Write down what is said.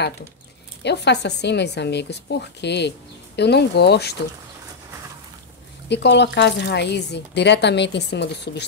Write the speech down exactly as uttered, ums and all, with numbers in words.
Eu faço assim, meus amigos, porque eu não gosto de colocar as raízes diretamente em cima do substrato.